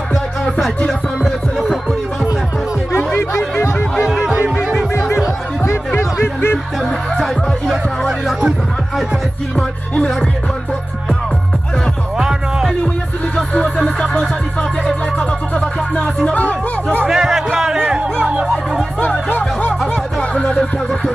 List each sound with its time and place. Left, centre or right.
0.1 s music: centre
3.2 s music: left
5.9 s music: left
6.8 s speech: centre
9.6 s speech: centre
12.2 s music: centre
13.7 s music: centre
17.1 s music: centre
17.7 s music: centre
19.2 s music: left